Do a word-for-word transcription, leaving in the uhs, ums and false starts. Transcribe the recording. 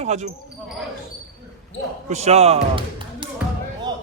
가주. Good shot.